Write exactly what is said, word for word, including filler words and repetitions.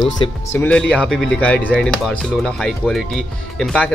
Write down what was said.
Similarly यहाँ पे भी लिखा है design in Barcelona, high quality impact.